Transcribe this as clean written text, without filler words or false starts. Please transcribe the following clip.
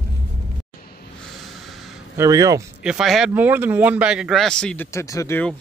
There we go. If I had more than one bag of grass seed to do,